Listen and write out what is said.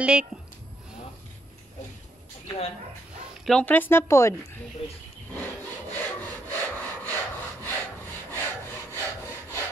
Balik. Long press na pod.